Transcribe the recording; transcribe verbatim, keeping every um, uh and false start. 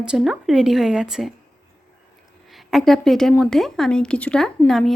জন্য রেডি হয়ে গেছে। একটা প্লেটের মধ্যে আমি কিছুটা নামিয়ে।